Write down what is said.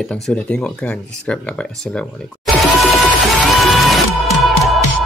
Thanks dah tengok kan. Subscribe lah. Bye. Assalamualaikum.